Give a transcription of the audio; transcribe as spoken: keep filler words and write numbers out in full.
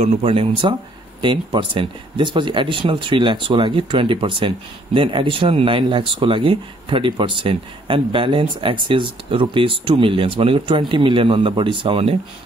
गर्नुपर्ने हुन्छ ten percent त्यसपछि एडिसनल थ्री ल्याक्सको लागि twenty percent then additional nine ल्याक्सको लागि thirty percent and balance exceeds rupees two millions भनेको ट्वेन्टी मिलियनभन्दा बढी छ भने।